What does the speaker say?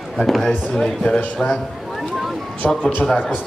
A helyszínét keresve, és akkor csodálkoztam.